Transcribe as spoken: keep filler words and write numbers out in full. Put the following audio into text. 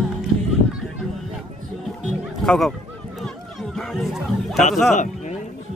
खाऊ खाऊ। तातो छ।